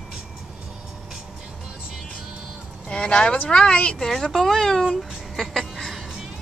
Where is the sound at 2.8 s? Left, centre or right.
Left; by 4.8 s centre.